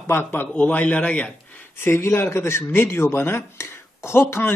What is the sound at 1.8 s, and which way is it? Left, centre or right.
A man's voice, left.